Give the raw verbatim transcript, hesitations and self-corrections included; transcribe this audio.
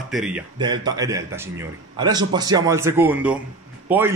Batteria. Delta è Delta, signori. Adesso passiamo al secondo. Poi.